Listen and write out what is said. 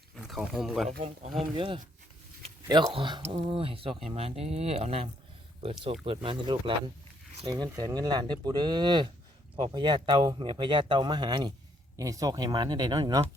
เขาห่มก่อน เขาห่มเขาห่มเยอะ เดี๋ยวขอโอ้ยให้โชคให้มาเด้อเอาน้ำเปิดโชคเปิดมาให้ลูกหลานได้เงินแสนเงินล้านเด้อปู่เด้อพ่อพญาเต่าแม่พญาเต่ามาหานี่ให้โชคให้มาให้ได้เนาะนี่เนาะ